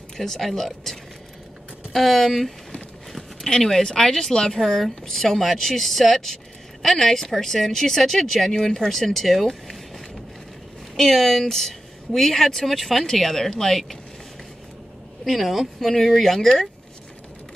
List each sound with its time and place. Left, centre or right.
0.2 s speech: centre
3.6 s a woman's voice: centre
15.2 s speech: centre
15.8 s speech: centre